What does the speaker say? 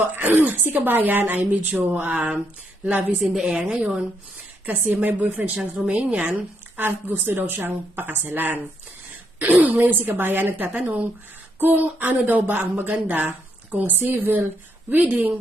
Si Kabayan ay medyo love is in the air ngayon kasi may boyfriend siyang Romanian at gusto daw siyang pakasalan. Ngayon si Kabayan nagtatanong kung ano daw ba ang maganda, kung civil wedding.